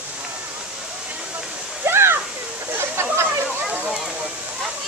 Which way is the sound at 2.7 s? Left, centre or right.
Right.